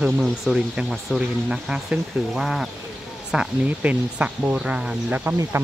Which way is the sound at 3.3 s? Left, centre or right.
Centre.